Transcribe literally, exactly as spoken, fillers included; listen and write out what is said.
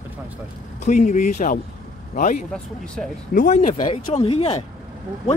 A train station. Clean your ears out, right? Well, that's what you said. No, I never. It's on here. Well, When